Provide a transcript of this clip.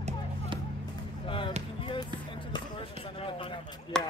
Can you guys enter the scores and send them to Connor? Yeah.